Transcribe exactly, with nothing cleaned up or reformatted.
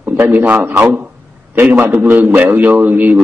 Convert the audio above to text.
Tới Mỹ Tho thôi, tới cái ba Trung Lương quẹo vô như.